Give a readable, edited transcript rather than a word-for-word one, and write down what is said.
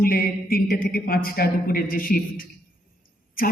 স্কুলে 3টে থেকে 5টা দুপুরের যে শিফট।